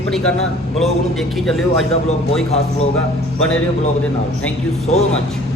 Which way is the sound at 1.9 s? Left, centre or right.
Left.